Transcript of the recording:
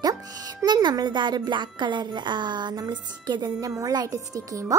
എന്നിട്ട് നമ്മളിത് ആ ഒരു ബ്ലാക്ക് കളർ നമ്മൾ സ്റ്റിക്ക് ചെയ്തതിന്റെ മുകളിലായിട്ട് സ്റ്റിക്ക് ചെയ്യുമ്പോൾ.